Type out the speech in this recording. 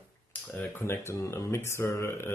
Connect a mixer.